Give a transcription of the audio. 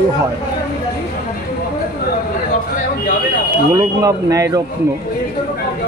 হয়। গোলকনাথ ন্যায়রত্ন।